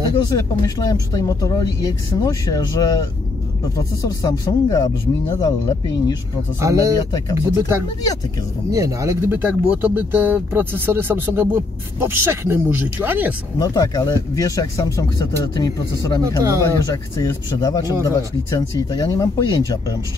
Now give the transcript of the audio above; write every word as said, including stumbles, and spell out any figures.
Tego sobie pomyślałem przy tej Motorola i Exynosie, że procesor Samsunga brzmi nadal lepiej niż procesor Ale Mediateka. Co to gdyby tak- Mediatek jest w ogóle? Nie no, ale gdyby tak było, to by te procesory Samsunga były w powszechnym użyciu, a nie są. No tak, ale wiesz, jak Samsung chce te, tymi procesorami No tak. handlować, wiesz, jak chce je sprzedawać, oddawać No tak. licencje i tak. Ja nie mam pojęcia, powiem szczerze.